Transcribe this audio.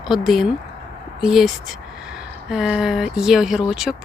Один є огірочок.